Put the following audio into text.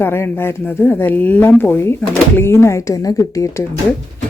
കറയുണ്ടായിരുന്നത്. അതെല്ലാം പോയി നല്ല ക്ലീനായിട്ട് തന്നെ കിട്ടിയിട്ടുണ്ട്.